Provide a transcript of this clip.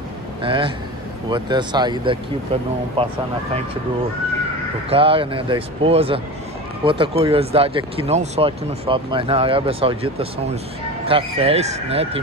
né? Vou até sair daqui para não passar na frente do cara, né? Da esposa. Outra curiosidade aqui, não só aqui no shopping, mas na Arábia Saudita, são os cafés, né? Tem